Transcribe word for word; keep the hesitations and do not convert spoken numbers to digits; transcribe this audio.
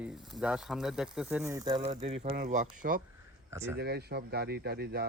যা সামনে দেখতেছেন এটা হলো ডেয়ারি ফার্মের ওয়ার্কশপ। আচ্ছা। এই জায়গায় সব গাড়ি টাড়ি যা।